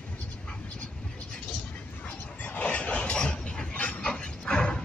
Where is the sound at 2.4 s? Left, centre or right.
Left.